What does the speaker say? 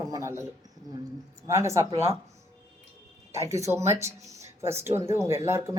ரொம்ப நல்லது. வாங்க சாப்பிட்லாம். Thank you so much. First வந்து உங்கள் எல்லாருக்குமே.